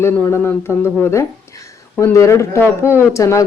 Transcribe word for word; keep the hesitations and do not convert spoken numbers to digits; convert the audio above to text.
ನೋಡೋಣ ಅಂತಂದು ಹೋದೆ. ಒಂದೆರಡು ಟಾಪು ಚೆನ್ನಾಗಿ.